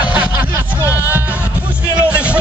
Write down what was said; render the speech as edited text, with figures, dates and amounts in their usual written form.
Let's go. Push me along.